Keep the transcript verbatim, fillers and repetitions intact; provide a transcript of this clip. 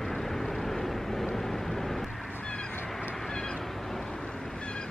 (no speech)